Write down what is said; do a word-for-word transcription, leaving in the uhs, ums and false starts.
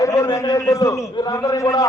వెంకటేశ్వర్లు, వీరందరినీ కూడా.